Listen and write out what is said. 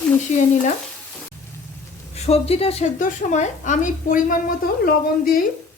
মিশিয়ে নিলাম। সবজিটা সেদ্ধর সময় আমি পরিমাণ মতো লবণ দিয়েই